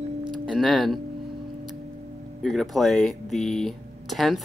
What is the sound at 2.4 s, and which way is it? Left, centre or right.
Speech, centre.